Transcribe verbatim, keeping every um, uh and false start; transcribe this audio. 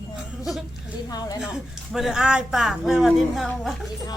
ดินเฮาแล้วเนาะ บ่ได้อายปากเลยว่าดินเฮาว่ะ ดินเฮา